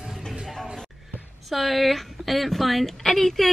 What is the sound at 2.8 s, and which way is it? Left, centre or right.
Speech, centre.